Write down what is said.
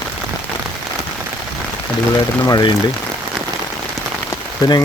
അടിപൊളിയായിട്ട് തന്നെ മഴയുണ്ട്. പിന്നെ.